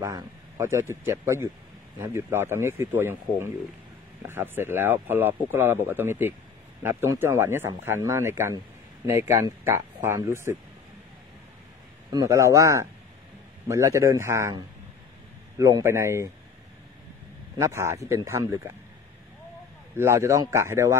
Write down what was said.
บ้าง พอเจอจุดเจ็บก็หยุดนะครับหยุดรอตอนนี้คือตัวยังโค้งอยู่นะครับ เสร็จแล้วพอรอปุ๊บก็รอระบบอัตโนมัตินะครับตรงจังหวะนี้สำคัญมากในการกะความรู้สึก มันเหมือนกับเราว่า เหมือนเราจะเดินทาง ลงไปใน หน้าผาที่เป็นถ้ำลึกอะ เราจะต้องกะให้ได้ว่า